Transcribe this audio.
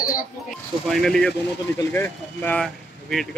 So finally ये दोनों तो निकल गए, अब मैं वेट।